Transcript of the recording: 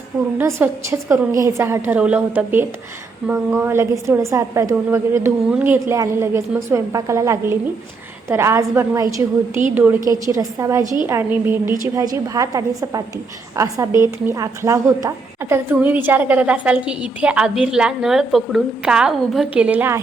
पूर्ण स्वच्छच करून घ्यायचा हा ठरवलं होतं बेत. मग लगेच थोडंसं हातपाय धुवून वगैरे धुवून घेतले आणि लगेच मग स्वयंपाकाला लागले मी. तर आज बनवायची होती दोडक्याची रस्सा भाजी आणि भेंडीची भाजी, भात आणि चपाती असा बेत मी आखला होता. आता तुम्ही विचार करत असाल की इथे आबीरला नळ पकडून का उभं केलेलं आहे.